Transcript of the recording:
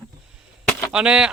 અને.